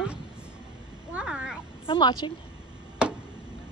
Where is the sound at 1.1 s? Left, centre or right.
Centre.